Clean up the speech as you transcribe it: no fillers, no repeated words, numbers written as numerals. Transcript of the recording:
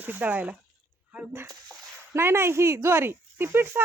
ती दळायला. नाही नाही, ही ज्वारी ती पीठ.